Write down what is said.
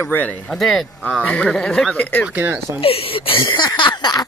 Really? I did. I fucking hurt so much.